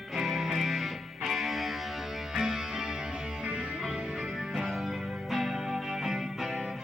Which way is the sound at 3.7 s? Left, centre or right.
Centre.